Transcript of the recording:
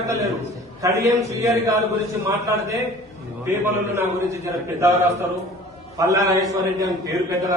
లేరు. కడియం శ్రీహరి గారి గురించి మాట్లాడితే పేపర్లు నా గురించి జర పెద్దగా రాస్తారు, పల్లా రాజేశ్వర రెడ్డి అని పేరు పెద్దగా.